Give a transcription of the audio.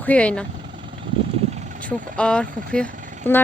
Kokuyor inan. Çok ağır kokuyor. Bunlar.